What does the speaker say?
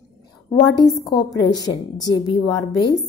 What is cooperation? J.B. Warbasse.